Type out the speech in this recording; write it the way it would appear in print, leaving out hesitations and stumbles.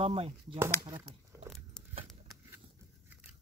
Kullanmayın. Canan Karatay.